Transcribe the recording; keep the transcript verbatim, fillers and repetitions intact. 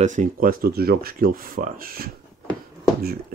Aparece em quase todos os jogos que ele faz. Vamos ver.